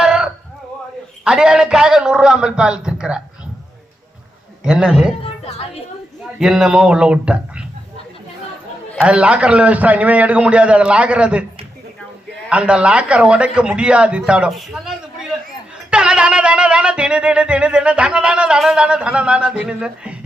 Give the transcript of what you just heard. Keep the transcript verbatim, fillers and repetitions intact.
அடியானுக்காக நூறு ரூபா அம்பல் பாலித்திருக்கிறார். என்னது என்னமோ உள்ள விட்ட. அது லாக்கர்ல வச்சுட்டா இனிமே எடுக்க முடியாது. அது லாக்கர், அது அந்த லாக்கரை உடைக்க முடியாது. தடம் தன தன தன தன தினு தினு தினு தினு தன தன தன தன தன தன தினு.